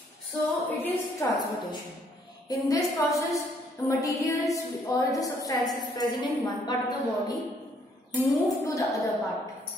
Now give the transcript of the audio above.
So it is transportation. In this process, the materials or the substances present in one part of the body move to the other part.